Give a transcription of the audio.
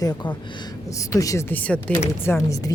Яка 169 замість.